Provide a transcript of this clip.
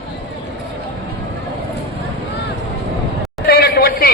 అయినటువంటి.